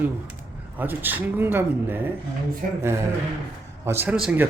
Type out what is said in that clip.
아주 친근감 있네. 아, 새로 예. 아, 새로 생겼.